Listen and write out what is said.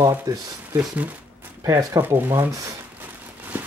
Bought this past couple months.